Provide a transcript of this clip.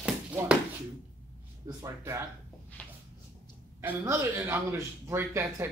1, 2, just like that. And another, and I'm going to break that technique.